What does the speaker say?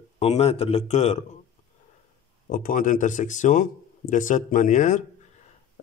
On met le cœur au point d'intersection de cette manière.